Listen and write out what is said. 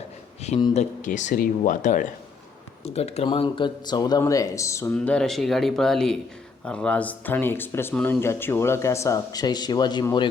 हिंद केसरी वादळ. गट क्रमांक 14मध्ये सुंदर अशी गाडी पळाली. राजधानी एक्सप्रेस म्हणून ज्याची ओळख आहे असा अक्षय शिवाजी मोरे.